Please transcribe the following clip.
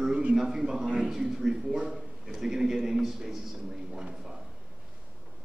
Through, nothing behind 2, 3, 4, if they're going to get any spaces in lane 1 and 5.